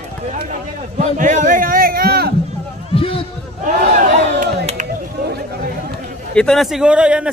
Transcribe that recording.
Venga, venga, venga. Shoot! Ito na siguro, yan na.